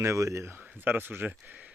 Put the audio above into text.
Не видав. Зараз уже.